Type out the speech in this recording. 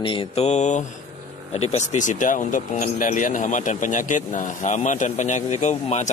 Ini itu jadi pestisida untuk pengendalian hama dan penyakit. Nah, hama dan penyakit itu